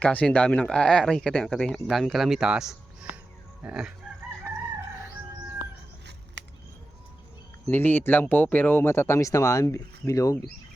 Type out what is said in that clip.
Kaso yung dami ng aray, kati, daming kalamitas. Ah. Liliit lang po pero matatamis naman, bilog.